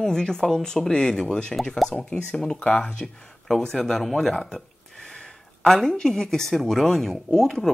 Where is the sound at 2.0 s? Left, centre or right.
Left.